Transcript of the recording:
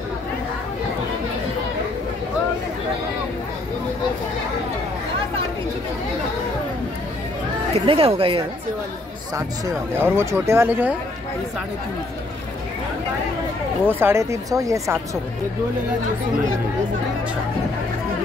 कितने का होगा ये? 700 वाले. और वो छोटे वाले जो है? ये 350. वो 350, ये 700. ये दो लेगा 600. अच्छा.